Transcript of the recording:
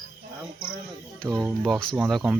তো বক্স বাঁধা কম।